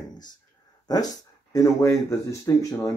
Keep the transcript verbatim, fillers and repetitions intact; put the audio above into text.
That's, in a way, the distinction I'm